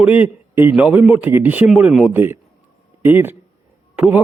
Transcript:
করে এই নভেম্বর থেকে ডিসেম্বরের মধ্যে এর প্রভাব।